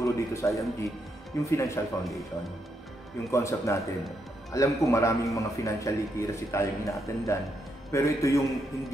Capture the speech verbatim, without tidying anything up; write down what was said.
Dito sa I M G, yung financial foundation, yung concept natin. Alam ko maraming mga financial literacy tayong ina-attendan, pero ito yung hindi